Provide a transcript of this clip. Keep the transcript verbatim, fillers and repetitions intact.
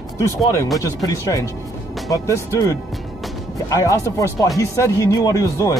Through squatting, which is pretty strange. But this dude, I asked him for a spot. He said he knew what he was doing.